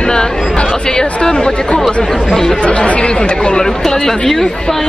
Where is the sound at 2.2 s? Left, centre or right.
Centre.